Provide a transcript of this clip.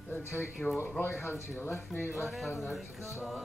Then take your right hand to your left knee, left hand out to the side.